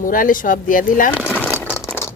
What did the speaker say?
মুরালি সব দিয়ে দিলাম।